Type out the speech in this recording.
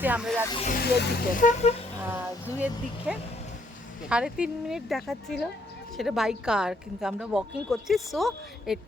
আমরা যাচ্ছি ইয়ের দিকে, জুয়ের দিকে। 3.5 মিনিট দেখাচ্ছিল সেটা বাই কার, কিন্তু আমরা ওয়াকিং করছি, সো।